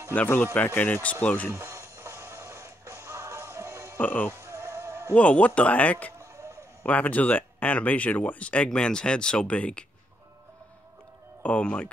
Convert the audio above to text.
Never look back at an explosion. Uh-oh. Whoa, what the heck? What happened to the animation? Why is Eggman's head so big? Oh my